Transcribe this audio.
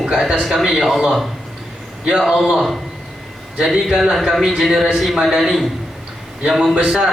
Ke atas kami, ya Allah. Ya Allah, jadikanlah kami generasi madani yang membesar.